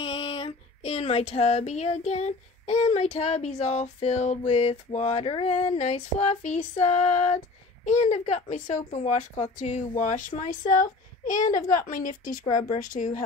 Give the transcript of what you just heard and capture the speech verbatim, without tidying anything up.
Am in my tubby again, and my tubby's all filled with water and nice fluffy suds. And I've got my soap and washcloth to wash myself, and I've got my nifty scrub brush to help.